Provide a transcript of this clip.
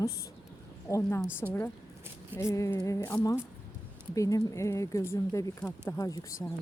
Ondan sonra ama benim gözümde bir kat daha yükseldi.